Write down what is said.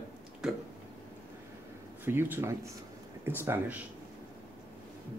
Good. For you tonight, in Spanish.